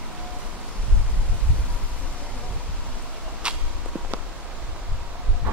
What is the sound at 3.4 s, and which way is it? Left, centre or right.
Walk, centre.